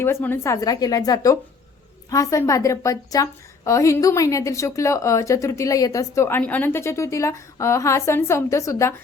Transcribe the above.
दिवस म्हणून साजरा केला जातो. हा सण भाद्रपदच्या हिंदू महिन्यातील शुक्ल चतुर्थीला येत असतो आणि अनंत चतुर्थीला हा सण संपतो सुद्धा.